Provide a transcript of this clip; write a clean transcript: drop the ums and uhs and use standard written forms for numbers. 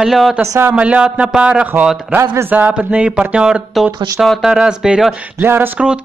Самолета, самолет на пароход. Разве западный партнер тут хоть что-то разберет? Для раскрутки.